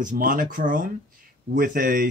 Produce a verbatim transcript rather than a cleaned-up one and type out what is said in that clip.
Was monochrome with a